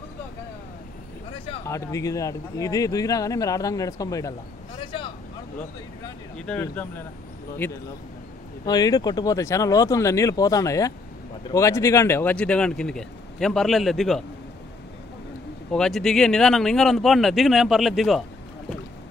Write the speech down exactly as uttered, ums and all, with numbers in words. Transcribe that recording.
అటు దిగి అటు ఇది దిగినా కానీ మీరు ఆడదాకా నడుచుకొని బయటల్లా. ఈడు కొట్టుపోతాయి, చాలా లోతుంది, నీళ్ళు పోతాయి. ఒక అజ్జి దిగండి, ఒక అజ్జి దిగండి కిందకి, ఏం పర్లేదు దిగో. ఒక అజ్జి దిగి నిదానంగా ఇంకా రెండు పోండి, దిగిన ఏం పర్లేదు దిగో.